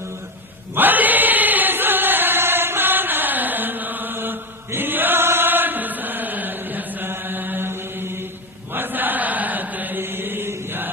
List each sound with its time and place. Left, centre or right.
0.7 s chant: right